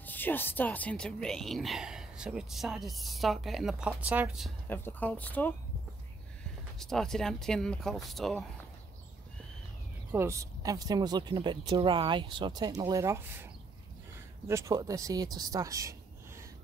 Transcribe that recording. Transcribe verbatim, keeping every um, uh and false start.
It's just starting to rain, so we decided to start getting the pots out of the cold store. Started emptying the cold store because everything was looking a bit dry, so I've taken the lid off. I've just put this here to stash.